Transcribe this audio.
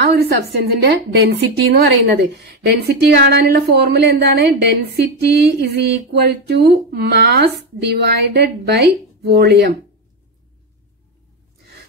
ഒരു സബ്സ്റ്റൻസിന്റെ ഡെൻസിറ്റി എന്ന് പറയുന്നത്. ഡെൻസിറ്റി കാണാനുള്ള ഫോർമുല എന്താണ്? Density is equal to mass divided by volume.